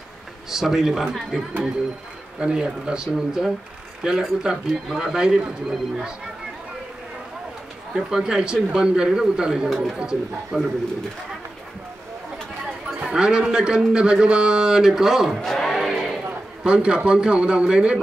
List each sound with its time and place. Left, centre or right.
0.5 s speech: centre
2.4 s speech: centre
7.9 s speech: centre
9.9 s speech: centre
13.0 s speech: centre
16.6 s speech: centre